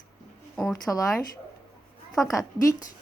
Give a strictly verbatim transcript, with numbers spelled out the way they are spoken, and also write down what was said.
Ortalar. Fakat dik.